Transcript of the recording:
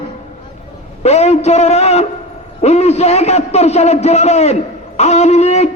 এই চোরেরা 1971 সালে যেভাবে আওয়ামী লীগ।